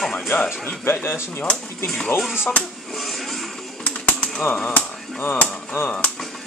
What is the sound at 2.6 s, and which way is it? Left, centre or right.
Typewriter, centre.